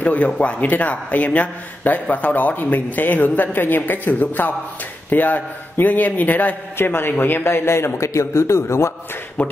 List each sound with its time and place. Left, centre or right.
0.0 s a man's voice: left
6.8 s a man's voice: left
9.4 s speech: left